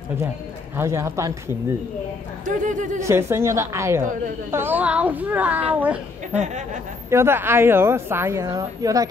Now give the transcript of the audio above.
而且好像他办平日，学生又在哀了，对对对，老师啊，我又在哀了，我傻眼了，又在。